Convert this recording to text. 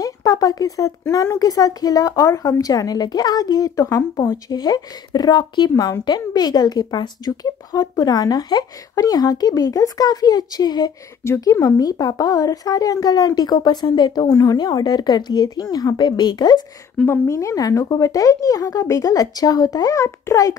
पापा के साथ, नानू के साथ खेला और हम जाने लगे आगे। तो हम पहुँचे हैं Rocky mountain bagel के पास, जो कि बहुत पुराना है और यहाँ के बेगल्स काफ़ी अच्छे हैं, जो कि मम्मी पापा और सारे अंकल आंटी को पसंद है। तो उन्होंने ऑर्डर कर दिए थी यहाँ पे बेगल्स। मम्मी ने नानू को बताया कि यहाँ का बेगल अच्छा होता है, आप ट्राई।